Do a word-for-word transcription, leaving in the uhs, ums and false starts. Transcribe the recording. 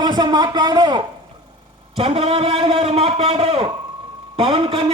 కోసం మాట్లాడు, చంద్రబాబు నాయుడు గారు మాట్లాడు, పవన్ కళ్యాణ్.